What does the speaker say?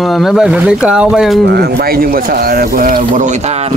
Máy bay phải bay cao, bay. Bay nhưng mà sợ bộ đội ta.